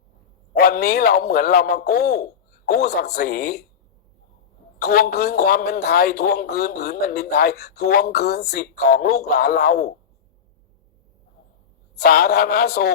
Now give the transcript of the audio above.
วันนี้เราเหมือนเรามากู้ศักดิ์ศรี ทวงคืนความเป็นไทย ทวงคืนผืนแผ่นดินไทย ทวงคืนสิทธิ์ของลูกหลานเรา สาธารณสุข